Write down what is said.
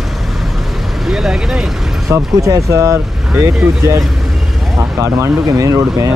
सब कुछ है sir, A to Z। हाँ, काठमांडू के मेन रोड पे हैं।